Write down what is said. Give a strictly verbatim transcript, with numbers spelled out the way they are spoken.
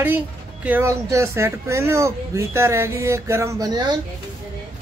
केवल जो शर्ट पहने हो, भीतर हैगी एक गरम बनियान।